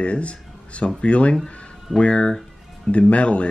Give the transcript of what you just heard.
Is. So I'm feeling where the metal